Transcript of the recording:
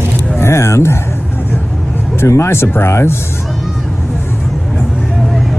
And to my surprise,